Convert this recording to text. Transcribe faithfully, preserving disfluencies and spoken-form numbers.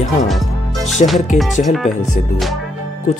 यहाँ आप शहर के चहल पहल से दूर कुछ।